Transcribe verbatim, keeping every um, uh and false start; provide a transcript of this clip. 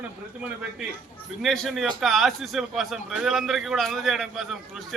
ప్రతిమను పెట్టి విఘ్నేశ్వరుని యొక్క ఆశీస్సుల కోసం ప్రజలందరికీ కూడా అందజేయడం కోసం కృషి.